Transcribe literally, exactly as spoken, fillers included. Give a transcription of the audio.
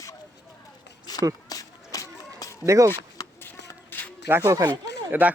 দেখো, রাখো ওখানে, রাখো।